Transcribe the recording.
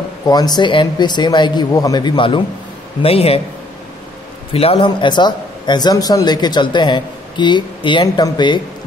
कौन से एन पे सेम आएगी वो हमें भी मालूम नहीं है। फिलहाल हम ऐसा एजम्पशन लेके चलते हैं कि A N term पे।